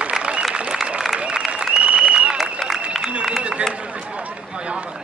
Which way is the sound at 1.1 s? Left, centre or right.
Right.